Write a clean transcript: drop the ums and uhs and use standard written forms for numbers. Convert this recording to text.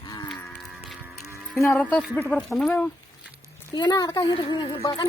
ಇನ್ನು ಅರ್ಧ ತಾಸು ಬಿಟ್ಟು ಬರ್ತಾನ. ಏನ ಅದಕ್ಕೆ ಹಿಂಗೆ.